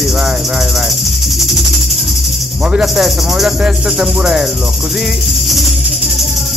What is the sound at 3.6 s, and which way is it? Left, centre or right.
Music, centre.